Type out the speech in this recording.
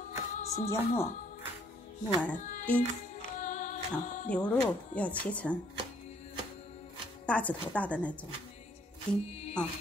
生姜末、木耳丁，然后牛肉要切成大指头大的那种丁啊。